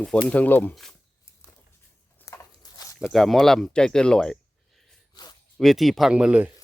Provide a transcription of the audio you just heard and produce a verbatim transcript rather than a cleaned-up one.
ฝนทั้งลม แล้วก็หมอลำใจเกินร้อย เวทีพังมาเลย